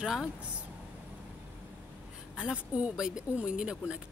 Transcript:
Drugs. Alafu huu mwingine kuna kitu.